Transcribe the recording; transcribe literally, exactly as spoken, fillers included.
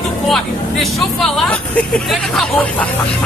Do corre. Deixou falar, entrega tua roupa.